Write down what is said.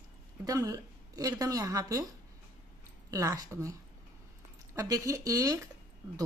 एकदम एकदम यहाँ पे लास्ट में। अब देखिए 1 2।